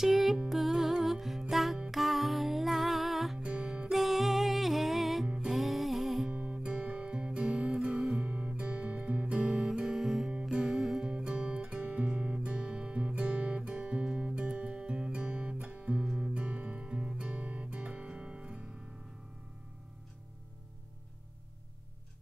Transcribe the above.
ップだからね。うんうんうん。